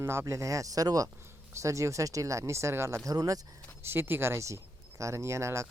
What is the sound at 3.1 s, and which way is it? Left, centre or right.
Speech, right.